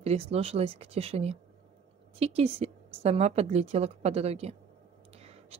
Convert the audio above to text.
Прислушалась к тишине. Тики сама подлетела к подруге.